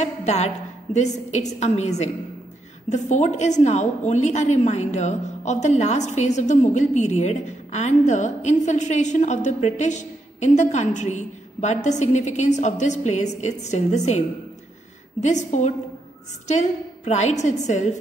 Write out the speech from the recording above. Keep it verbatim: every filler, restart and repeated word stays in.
That this it's amazing. The fort is now only a reminder of the last phase of the Mughal period and the infiltration of the British in the country, but the significance of this place is still the same. This fort still prides itself.